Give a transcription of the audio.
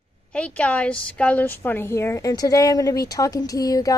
Hey guys, Skylar's Funny here, and today I'm going to be talking to you guys.